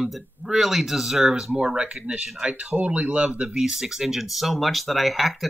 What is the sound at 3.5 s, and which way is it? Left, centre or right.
Speech, centre.